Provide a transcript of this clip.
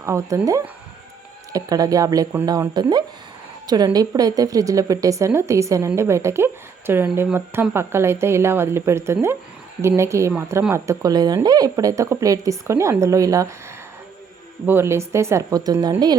అవుతుంది, ఎక్కడ గ్యాప్ లేకుండా ఉంటుంది. చూడండి, ఇప్పుడైతే ఫ్రిడ్జ్లో పెట్టేశాను, తీసానండి బయటకి. చూడండి, మొత్తం పక్కలైతే ఇలా వదిలిపెడుతుంది, గిన్నెకి మాత్రం అతుక్కోలేదండి. ఇప్పుడైతే ఒక ప్లేట్ తీసుకొని అందులో ఇలా బోర్లు వేస్తే సరిపోతుందండి.